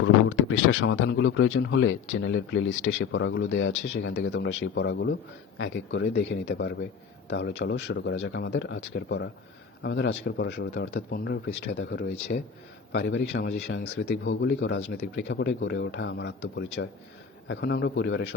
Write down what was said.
পূর্ববর্তী পৃষ্ঠার সমাধানগুলো প্রয়োজন হলে চ্যানেলের প্লেলিস্টে সে পড়াগুলো দেওয়া আছে, সেখান থেকে তোমরা সেই পড়াগুলো এক এক করে দেখে নিতে পারবে। তাহলে চলো শুরু করা যাক আমাদের আজকের পড়া। আমাদের আজকের পড়া শুরুতে অর্থাৎ 15 পৃষ্ঠায় দেখো রয়েছে পারিবারিক, সামাজিক, সাংস্কৃতিক, ভৌগোলিক ও রাজনৈতিক প্রেক্ষাপটে গড়ে ওঠা আমার আত্মপরিচয়। এখন আমরা পরিবারের